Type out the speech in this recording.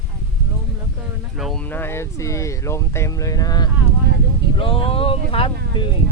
ลมเหลือเกินนะคะ ลมนะ FC ลมเต็มเลยนะ ลมพัดตึง